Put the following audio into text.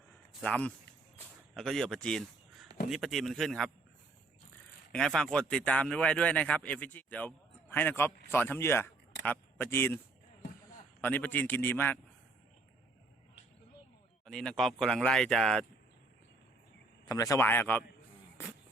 ลำ แล้วก็เหยื่อปลาจีนวันนี้ปลาจีนมันขึ้นครับ ยังไงฝากกดติดตามด้วยนะครับเอฟฟิชเดี๋ยวให้นักกอล์ฟสอนทำเหยื่อครับปลาจีน ตอนนี้ปลาจีนกินดีมาก ตอนนี้นักกอล์ฟกำลังไล่จะ ทำอะไรสวายอะกอล์ฟ